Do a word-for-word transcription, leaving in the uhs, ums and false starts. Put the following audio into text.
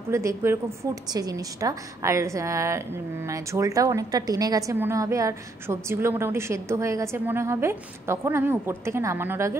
দেখবো এরকম ফুটছে জিনিসটা, আর মানে ঝোলটাও অনেকটা টেনে গেছে মনে হবে, আর সবজিগুলো মোটামুটি সেদ্ধ হয়ে গেছে মনে হবে, তখন আমি উপর থেকে নামানোর আগে।